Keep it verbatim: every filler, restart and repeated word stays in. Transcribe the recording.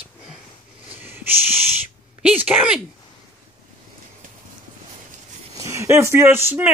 Shh! He's coming! If you smell.